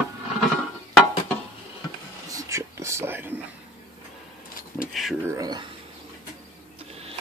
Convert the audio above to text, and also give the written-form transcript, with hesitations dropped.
Let's check the side and make sure.